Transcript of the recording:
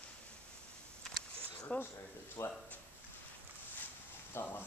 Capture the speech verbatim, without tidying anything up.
If it works or if it's what. Don't want.